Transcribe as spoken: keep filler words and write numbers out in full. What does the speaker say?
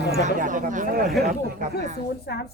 ญาตนะครับเด้อครับ คือศูนย์สาม